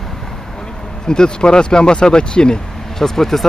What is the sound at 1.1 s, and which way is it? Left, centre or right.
Speech, left.